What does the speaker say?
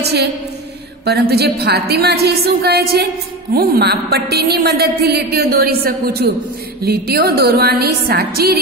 છે. પરંતુ જે ફાતિમા છે એ શું કહે છે? હું માપપટ્ટીની મદદથી લીટીઓ દોરી શકું છું. લીટીઓ દોરવાની સાચી